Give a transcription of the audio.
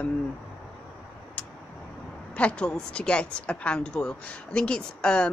petals to get a pound of oil. I think it's